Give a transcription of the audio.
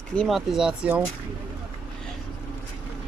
Klimatyzacją.